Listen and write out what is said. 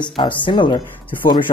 Are similar to Photoshop.